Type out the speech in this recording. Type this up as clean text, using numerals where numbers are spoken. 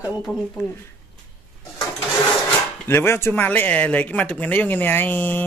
Gak mubeng-mubeng. Lah kowe aja malik eh. Lah iki madhep ngene yo ngene ae.